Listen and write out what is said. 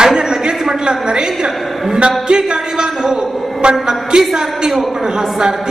आईने लगेच म्हटलं, नरेंद्र नक्की गाडीवान हो, पण नक्की सारथी हो, पण हा सारथी.